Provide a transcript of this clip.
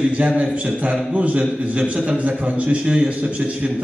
Przewidziane w przetargu, że przetarg zakończy się jeszcze przed świętami.